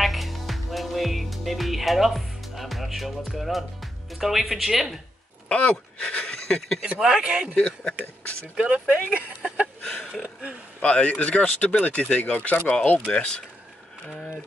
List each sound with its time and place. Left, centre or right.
0.0 s music: centre
5.5 s speech: left
7.0 s speech: centre
7.5 s speech: centre
8.5 s speech: right
9.8 s a sound: left
10.2 s speech: right
10.8 s speech: left
13.1 s speech: left